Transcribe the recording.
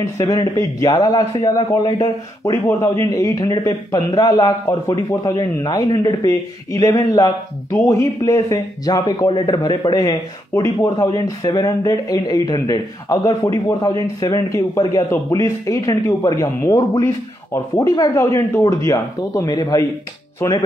700 पे 11 लाख से ज्यादा कॉल लेटर, 44,800 पे 15 लाख और 44,900 पे 11 लाख। दो ही प्लेस है जहां पे कॉल लेटर भरे पड़े हैं, 44,700 एंड 800। अगर 44,700 के ऊपर गया तो बुलिश, 800 के ऊपर गया मोर बुलिश, और 45,000 तोड़ दिया तो मेरे भाई सोने पे।